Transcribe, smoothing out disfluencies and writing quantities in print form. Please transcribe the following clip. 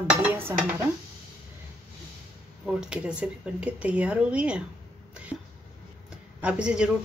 बढ़िया सा हमारा ओट्स की रेसिपी बनके तैयार हो गई है। आप इसे ज़रूर।